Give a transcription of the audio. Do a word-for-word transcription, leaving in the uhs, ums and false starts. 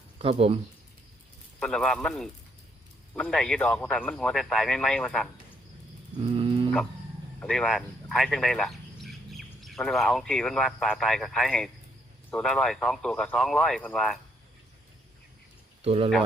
ครับผม เพิ่นเลยว่ามัน มันได้อยู่ดอกว่าซั่นมันหัวแต่ตายใหม่ๆว่าซั่น อืม ครับ ก็เลยว่าขายจังไดล่ะเพิ่นเลยว่าเอาที่เพิ่นว่าปลาตายก็ขายให้ตัวละร้อยสองตัวก็สองร้อยเพิ่นว่า ตัวละร้อย